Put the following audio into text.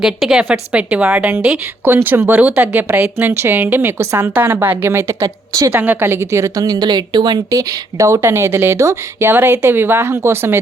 గట్టిగా ఎఫర్ట్స్ పెట్టి వాడండి. కొంచెం బరువు తగ్గే ప్రయత్నం చేయండి. మీకు సంతాన భాగ్యం అయితే ఖచ్చితంగా కలిగి తీరుతుంది. ఇందులో ఎటువంటి డౌట్ అనేది లేదు. ఎవరైతే వివాహం కోసం